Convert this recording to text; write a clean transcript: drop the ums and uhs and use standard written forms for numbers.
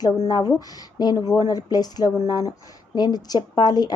ఉన్నావు, నేను ఓనర్ ప్లేస్లో ఉన్నాను. నేను చెప్పాలి.